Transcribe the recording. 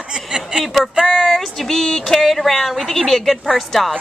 He prefers to be carried around. We think he'd be a good purse dog.